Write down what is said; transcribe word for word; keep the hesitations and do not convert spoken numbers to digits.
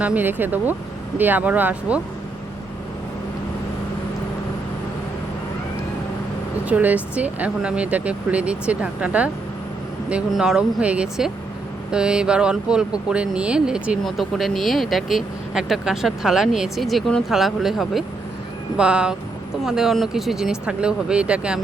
আমি রেখে দেবো, দিয়ে আবারও আসবো। চলে এসেছি, এখন আমি এটাকে খুলে দিচ্ছি ঢাকনাটা। দেখুন নরম হয়ে গেছে। তো এবার অল্প অল্প করে নিয়ে লেচির মতো করে নিয়ে এটাকে একটা কাঁসার থালা নিয়েছি, যে কোনো থালা হলে হবে বা তোমাদের অন্য কিছু জিনিস থাকলেও হবে। এটাকে আমি।